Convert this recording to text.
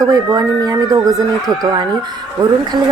वैभव आणि मी, आम्ही दोघंजण येत होतो आणि वरून खाली.